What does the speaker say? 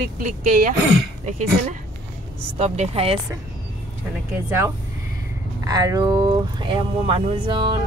Click ক্লিককে এয়া দেখিছেনে, stop দেখাই আছে। এনেকৈ যাওঁ। আৰু এয়া মোৰ মানুহজন।